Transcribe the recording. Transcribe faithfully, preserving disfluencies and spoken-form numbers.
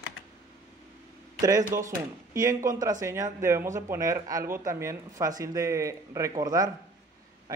tres dos uno. Y en contraseña debemos de poner algo también fácil de recordar.